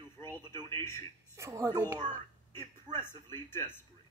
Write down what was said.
For all the donations. 400. You're impressively desperate.